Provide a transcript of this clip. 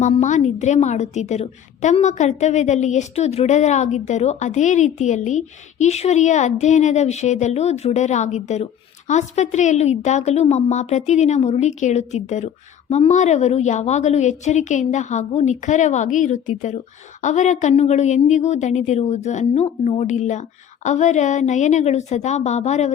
ಮಮ್ಮ ನಿದ್ರೆ ಮಾಡುತ್ತಿದ್ದರು. ತಮ್ಮ ಕರ್ತವ್ಯದಲ್ಲಿ ಎಷ್ಟು ದೃಢರಾಗಿದ್ದರೋ ಅದೇ ರೀತಿಯಲ್ಲಿ ಈಶ್ವರೀಯ ಅಧ್ಯಯನದ ವಿಷಯದಲ್ಲೂ ದೃಢರಾಗಿದ್ದರು. ಆಸ್ಪತ್ರೆಯಲ್ಲೂ ಇದ್ದಾಗಲೂ ಮಮ್ಮ ಪ್ರತಿದಿನ ಮುರುಳಿ ಕೇಳುತ್ತಿದ್ದರು. ಮಮ್ಮಾರವರು ಯಾವಾಗಲೂ ಎಚ್ಚರಿಕೆಯಿಂದ ಹಾಗೂ ನಿಖರವಾಗಿ ಇರುತ್ತಿದ್ದರು. ಅವರ ಕಣ್ಣುಗಳು ಎಂದಿಗೂ ದಣಿದಿರುವುದನ್ನು ನೋಡಿಲ್ಲ. ಅವರ ನಯನಗಳು ಸದಾ ಬಾಬಾರವರ.